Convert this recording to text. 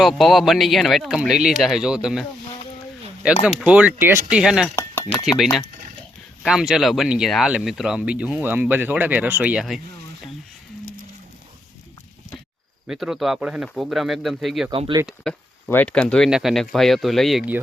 તો પૌવા બની ગયા ને વાટકમ લઈ લીધા છે. જો તમે, એકદમ ફૂલ ટેસ્ટી છે ને, નથી બન્યા, કામ ચલાવ બની ગયા. હાલે મિત્રો, આમ બીજું શું, આમ બધે થોડા કઈ રસોઈયા હોય મિત્રો. તો આપણે છે ને પ્રોગ્રામ એકદમ થઈ ગયો કમ્પ્લીટ. વાઇટ કાન ધોઈ નાખે ને એક ભાઈ હતો લઈ ગયો.